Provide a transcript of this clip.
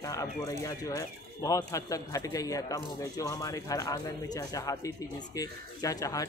अब गौरैया जो है बहुत हद तक घट गई है, कम हो गई। जो हमारे घर आंगन में चहचहाती थी, जिसके चहचहाहट।